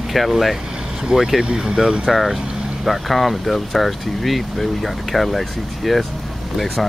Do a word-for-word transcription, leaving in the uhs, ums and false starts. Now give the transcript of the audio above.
Cadillac. It's your boy K B from Dubs and Tires dot com and Dubs and Tires T V. Today we got the Cadillac C T S Lexan.